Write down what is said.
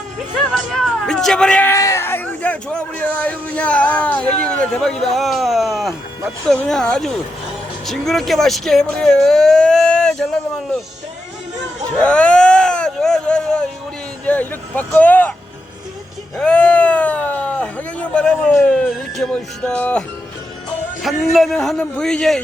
미쳐버려! 미쳐버려! 아이고 그냥 좋아버려. 아이고 그냥 여기 그냥 대박이다. 맛도 그냥 아주 징그럽게 맛있게 해버려. 전라도 말로. 자, 좋아 좋아 좋아. 우리 이제 이렇게 바꿔. 야, 허경영 바람을 일으켜 봅시다. 한다면 하는 VJ.